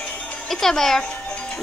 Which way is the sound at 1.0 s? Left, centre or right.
Centre.